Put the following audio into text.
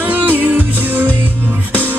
Unusually.